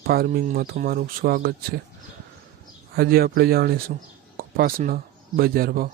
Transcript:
ફાર્મિંગમાં તમારું સ્વાગત છે. આજે આપણે જાણીશું કપાસના બજાર ભાવ.